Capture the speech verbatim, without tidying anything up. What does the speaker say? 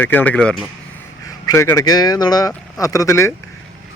കിഴക്കേ നടക്കൽ വരണം. പക്ഷേ കിഴക്കേ നട അത്തരത്തിൽ.